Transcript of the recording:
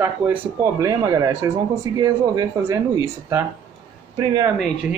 Tá com esse problema, galera, vocês vão conseguir resolver fazendo isso, tá? Primeiramente, a